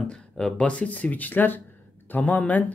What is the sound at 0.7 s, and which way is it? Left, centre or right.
Speech, left.